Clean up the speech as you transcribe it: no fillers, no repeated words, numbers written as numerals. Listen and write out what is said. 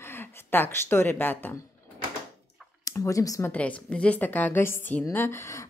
Так, что, ребята, будем смотреть. Здесь такая гостиная.